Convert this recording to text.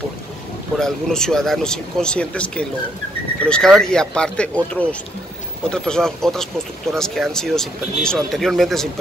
Por algunos ciudadanos inconscientes que lo excavan, y aparte otras personas, otras constructoras que han sido sin permiso, anteriormente sin permiso.